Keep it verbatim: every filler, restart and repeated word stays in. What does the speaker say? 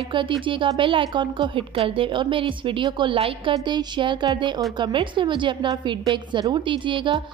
कर दीजिएगा, bell icon को हिट कर दें और मेरी इस वीडियो को लाइक कर दें, शेयर कर दें और कमेंट्स में मुझे अपना फीडबैक ज़रूर दीजिएगा।